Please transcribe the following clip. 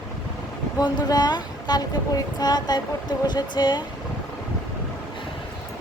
বন্ধুরা, কালকে পরীক্ষা, তাই পড়তে বসেছে।